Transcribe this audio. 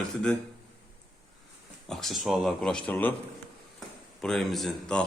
Aksesuarlar quraşdırılıb. Bura evimizin daxili.